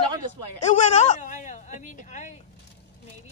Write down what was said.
No, I'm just playing. It went up. No, I know. I mean, maybe.